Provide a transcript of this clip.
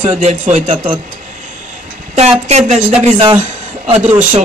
Földért folytatott. Tehát, kedves devizaadósok!